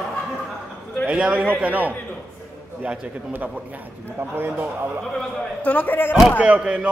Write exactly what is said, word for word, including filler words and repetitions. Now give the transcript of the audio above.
Ella no dijo que no. Ya, che, que tú me estás, ya, che, me estás poniendo a hablar. Tú no querías grabar. Ok, ok, no.